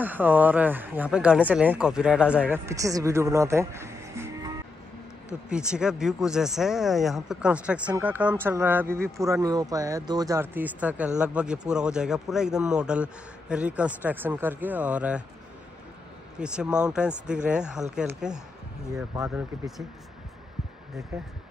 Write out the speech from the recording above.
और यहाँ पे गाने चले हैं, कॉपीराइट आ जाएगा, पीछे से वीडियो बनाते हैं। तो पीछे का व्यू कुछ ऐसा है। यहाँ पे कंस्ट्रक्शन का काम चल रहा है, अभी भी पूरा नहीं हो पाया है। 2030 तक लगभग ये पूरा हो जाएगा, पूरा एकदम मॉडल रिकंस्ट्रक्शन करके। और पीछे माउंटेन्स दिख रहे हैं हल्के हल्के, ये बादल के पीछे देखें।